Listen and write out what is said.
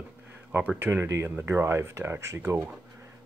opportunity and the drive to actually go.